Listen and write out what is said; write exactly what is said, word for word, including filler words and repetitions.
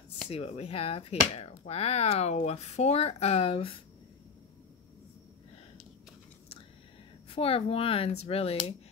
Let's see what we have here. Wow, four of four of wands, really.